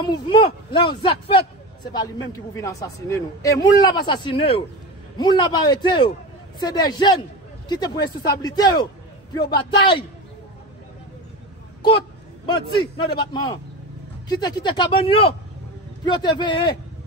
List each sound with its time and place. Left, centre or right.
0.0 s a man's voice: centre
12.4 s a man's voice: centre